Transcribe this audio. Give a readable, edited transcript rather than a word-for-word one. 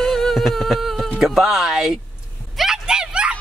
Goodbye.